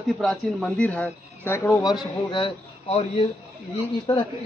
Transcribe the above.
अति प्राचीन मंदिर है, सैकड़ों वर्ष हो गए। और ये इस तरह।